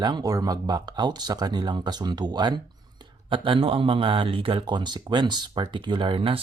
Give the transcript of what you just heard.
Lang or mag-back out sa kanilang kasunduan? At ano ang mga legal consequence, particular na